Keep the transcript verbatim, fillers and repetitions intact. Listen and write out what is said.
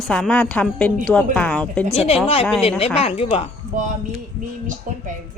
สามารถทำเป็นตัวเปล่าเป็นส มีเด็ก ต็อก น้อยไปเล่น ได้นะคะ ในบ้านอยู่บ่ บ่มีมีมีคนไป